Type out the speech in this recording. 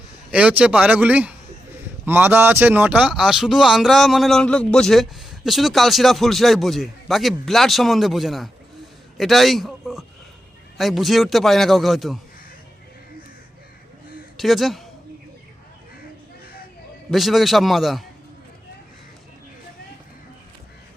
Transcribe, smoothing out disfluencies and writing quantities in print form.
এই হচ্ছে পায়রাগুলি, মাদা আছে 9টা। আর শুধু আন্ধ্রা মানে অনেক লোক বোঝে যে শুধু কালশিরা ফুলশিরাই বোঝে, বাকি ব্লাড সম্বন্ধে বোঝে না। এটাই আমি বুঝিয়ে উঠতে পারি না কাউকে হয়তো, ঠিক আছে? বেশিরভাগই সব মাদা।